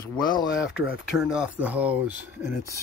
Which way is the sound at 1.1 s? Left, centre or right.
Centre.